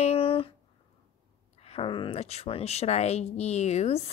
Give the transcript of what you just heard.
Which one should I use?